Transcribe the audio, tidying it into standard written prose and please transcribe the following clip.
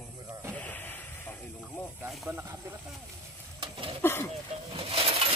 Pang ilong mo, kahit ba nakatira tayo.